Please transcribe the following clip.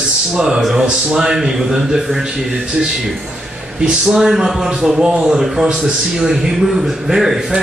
Slug, all slimy with undifferentiated tissue. He slimed up onto the wall and across the ceiling. He moved very fast.